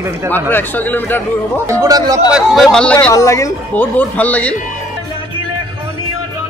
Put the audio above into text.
মাত্ৰ 100 কিলোমিটাৰ দূৰ হ'ব। ডিম্পুদাক লগ পাই খুবেই ভাল লাগিল, বহুত বহুত ভাল লাগিল।